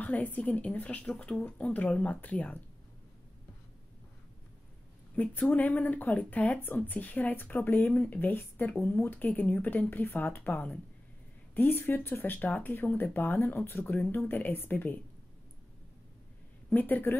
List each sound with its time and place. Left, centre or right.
0.0 s speech: left
5.1 s speech: centre
16.7 s speech: left